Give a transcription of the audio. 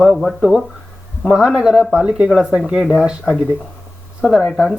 ಒಟ್ಟು ಮಹಾನಗರ ಪಾಲಿಕೆಗಳ ಸಂಖ್ಯೆ ಡ್ಯಾಶ್ ಆಗಿದೆ. So the right answer.